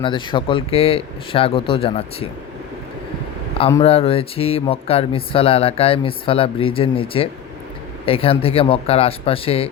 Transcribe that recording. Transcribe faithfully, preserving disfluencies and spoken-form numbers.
আপনাদের সকলকে স্বাগত জানাচ্ছি। আমরা রয়েছি মক্কার মিসফালা এলাকায়, মিসফালা ব্রিজের নিচে। এখান থেকে মক্কার আশপাশে।